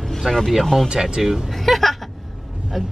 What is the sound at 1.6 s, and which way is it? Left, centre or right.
Speech, centre.